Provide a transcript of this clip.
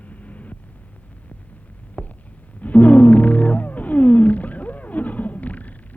(no speech)